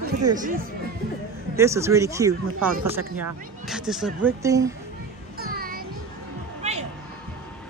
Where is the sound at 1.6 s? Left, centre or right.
Centre.